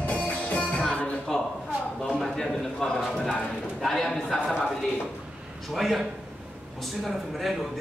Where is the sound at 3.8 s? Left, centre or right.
Centre.